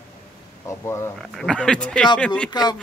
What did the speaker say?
Habar n-am. Cablu, cablu.